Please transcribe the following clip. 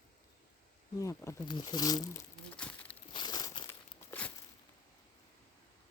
เงียบอารมณ์ชุม